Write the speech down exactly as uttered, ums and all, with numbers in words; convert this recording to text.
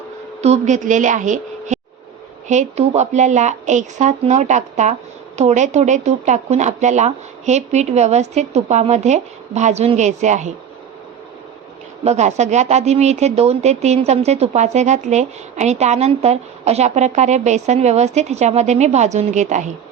तूप घेतलेले आहे. हे तूप आपल्याला एकसाथ न टाकता थोडे थोडे तूप टाकून आपल्याला हे पीठ व्यवस्थित तुपामध्ये भाजून घ्यायचे आहे. बघा, सगळ्यात आधी मी इथे दोन ते तीन चमचे तुपाचे घातले आणि त्यानंतर अशा प्रकारे बेसन व्यवस्थित ह्याच्यामध्ये मी भाजून घेत आहे.